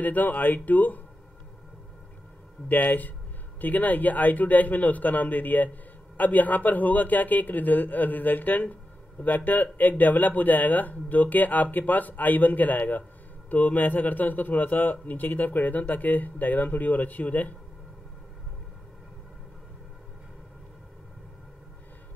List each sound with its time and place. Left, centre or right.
0.0 s a man's voice: left
2.7 s a man's voice: left